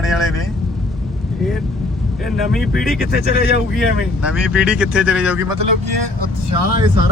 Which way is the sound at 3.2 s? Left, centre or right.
Left.